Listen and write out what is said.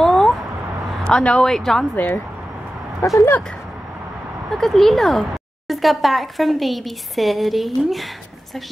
Oh no, wait, John's there. Parker, look. Look at Lilo. Just got back from babysitting. It's actually